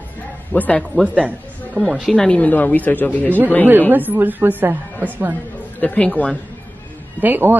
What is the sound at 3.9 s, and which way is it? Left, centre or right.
A woman's voice, right.